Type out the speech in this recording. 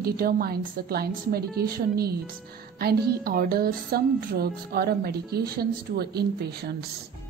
Determines the client's medication needs and he orders some drugs or medications to inpatients.